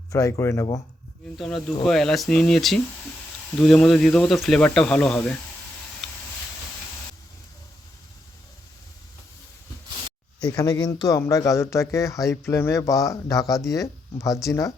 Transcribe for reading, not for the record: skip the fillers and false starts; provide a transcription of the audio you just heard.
Fry করে নেব। কিন্তু আমরা দুটো এলাচ নিয়ে নিয়েছি, দুধের মধ্যে দিয়ে দেবো, তো ফ্লেভারটা ভালো হবে। এখানে কিন্তু আমরা গাজরটাকে হাই ফ্লেমে বা ঢাকা দিয়ে ভাজছি না।